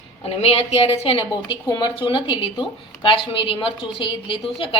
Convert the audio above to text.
અને મેં અત્યારે છે ને બહુ તીખું મરચું નથી લીધું, કાશ્મીરી મરચું છે એ જ લીધું છે.